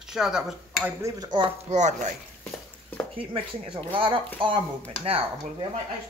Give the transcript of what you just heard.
Show that was, I believe it's off Broadway. Keep mixing. It's a lot of arm movement. Now, I'm going to grab my ice.